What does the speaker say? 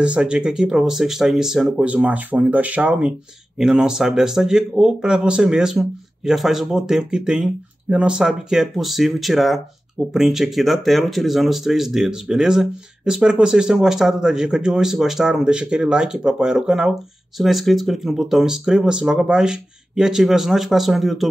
Essa dica aqui para você que está iniciando com o smartphone da Xiaomi e ainda não sabe dessa dica, ou para você mesmo que já faz um bom tempo que tem e ainda não sabe que é possível tirar o print aqui da tela utilizando os três dedos, beleza? Eu espero que vocês tenham gostado da dica de hoje. Se gostaram, deixa aquele like para apoiar o canal. Se não é inscrito, clique no botão inscreva-se logo abaixo e ative as notificações do YouTube.